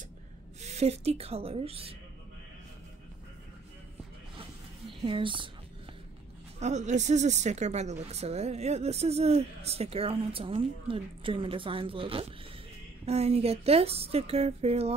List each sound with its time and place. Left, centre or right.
0.6 s a woman's voice: right
5.0 s a woman's voice: centre
6.6 s a woman's voice: right